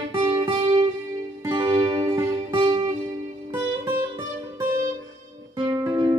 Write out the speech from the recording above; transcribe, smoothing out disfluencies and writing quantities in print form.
(no speech)